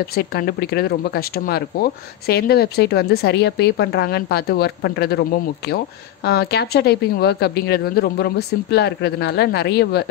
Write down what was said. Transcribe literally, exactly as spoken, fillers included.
Website கண்டுபிடிக்கிறது ரொம்ப கஷ்டமாக இருக்கும். ஸோ எந்த வெப்சைட் வந்து சரியாக பே பண்ணுறாங்கன்னு பார்த்து ஒர்க் பண்ணுறது ரொம்ப முக்கியம். Captcha typing work அப்படிங்கிறது வந்து ரொம்ப ரொம்ப சிம்பிளாக இருக்கிறதுனால நிறைய.